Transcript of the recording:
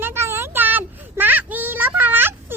ในตอนนี้การมะนีลพรัตน์